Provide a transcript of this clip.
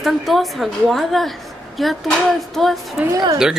Están todas aguadas. Ya todas, todas feas. They're